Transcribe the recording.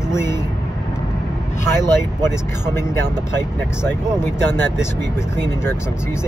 Highlight what is coming down the pike next cycle, and we've done that this week with clean and jerks on Tuesday.